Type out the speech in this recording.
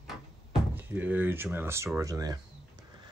Huge amount of storage in there.